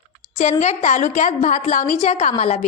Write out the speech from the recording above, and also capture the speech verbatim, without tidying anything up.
चंदगड तालुक्यात भात लावणीच्या कामाला.